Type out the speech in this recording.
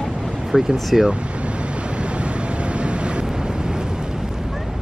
Freaking seal.